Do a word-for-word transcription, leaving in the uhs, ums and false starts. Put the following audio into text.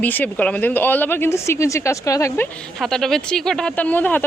B shape গলার মধ্যে কিন্তু অল ওভার কিন্তু সিকুয়েন্সের কাজ করা থাকবে। হাতাটা হবে থ্রি কোয়ার্টার হাতার মধ্যে, হাতা।